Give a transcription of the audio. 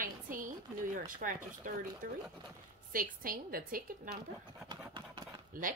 19, New York Scratchers 33, 16, the ticket number.